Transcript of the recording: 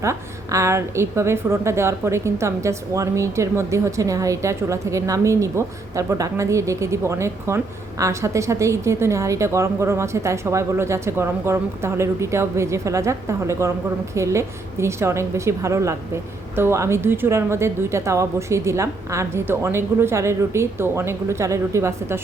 আর এইভাবে ফোড়নটা দেওয়ার পরে কিন্তু আমি জাস্ট 1 মিনিটের মধ্যে হচ্ছে নেহারিটা চুলা থেকে নামিয়ে নিব। তারপর ঢাকনা দিয়ে ডেকে দিব অনেকক্ষণ। আর সাথে সাথেই যেহেতু নেহারিটা গরম গরম আছে, তাই সবাই বললো যাচ্ছে গরম গরম, তাহলে রুটিটাও ভেজে ফেলা যাক, তাহলে গরম গরম খেলে জিনিসটা অনেক বেশি ভালো লাগবে। তো আমি দুই চুলার মধ্যে দুইটা তাওয়া বসিয়ে দিলাম। আর যেহেতু অনেকগুলো চালের রুটি, তো অনেকগুলো চালের রুটি বাঁচতে তো।